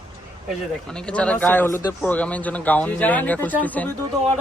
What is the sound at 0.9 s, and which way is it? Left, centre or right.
Speech, centre.